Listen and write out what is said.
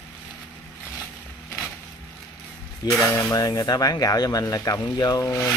Vì là mà người ta bán gạo cho mình là cộng vô.